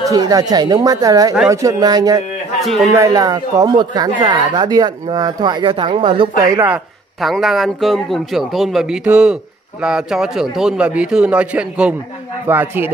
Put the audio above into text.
Chị là chảy nước mắt ra đấy, nói chuyện với anh ấy. Hôm nay là có một khán giả đã điện thoại cho Thắng mà lúc đấy là Thắng đang ăn cơm cùng trưởng thôn và bí thư, là cho trưởng thôn và bí thư nói chuyện cùng, và chị.